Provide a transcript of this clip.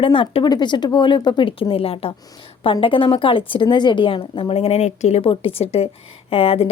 നട്ടുപിടിപ്പിച്ചിട്ട് പോലും ഇപ്പോൾ പിടിക്കുന്നില്ല കേട്ടോ. പണ്ടൊക്കെ നമ്മൾ കളിച്ചിരുന്ന ചെടിയാണ്. നമ്മളിങ്ങനെ നെറ്റിയിൽ പൊട്ടിച്ചിട്ട് അതിന്റെ.